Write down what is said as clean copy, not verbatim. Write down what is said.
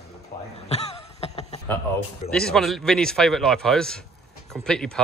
Uh-oh. This is one of Vinny's favourite lipos. Completely